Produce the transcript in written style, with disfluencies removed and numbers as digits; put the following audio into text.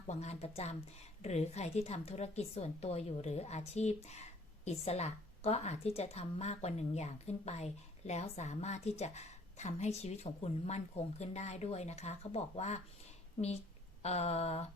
กว่างานประจำหรือใครที่ทำธุรกิจส่วนตัวอยู่หรืออาชีพ อิสระก็อาจที่จะทำมากกว่าหนึ่งอย่างขึ้นไป แล้วสามารถที่จะทำให้ชีวิตของคุณมั่นคงขึ้นได้ด้วยนะคะ เขาบอกว่า มี